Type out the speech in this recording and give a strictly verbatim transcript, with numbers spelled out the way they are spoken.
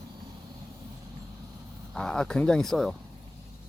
아, 굉장히 써요.